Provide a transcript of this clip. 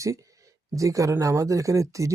যে কারণে আমাদের এখানে 30।